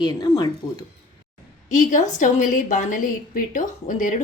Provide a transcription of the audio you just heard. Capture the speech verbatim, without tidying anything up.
ಮಾಡ್ಬೋದು. ಈಗ ಸ್ಟವ್ ಮೇಲೆ ಬಾಣಲೆ ಇಟ್ಬಿಟ್ಟು ಒಂದೆರಡು.